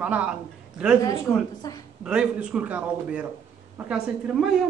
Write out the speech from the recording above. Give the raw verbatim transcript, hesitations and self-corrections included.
Macnaha aan driving school Sax. Driving schoolkaan oogu biiro. Markaasay tiri maya.